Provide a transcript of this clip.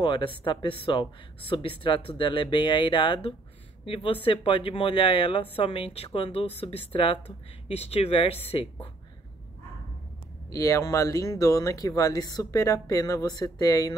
Horas, tá, pessoal? O substrato dela é bem airado e você pode molhar ela somente quando o substrato estiver seco. E é uma lindona que vale super a pena você ter aí.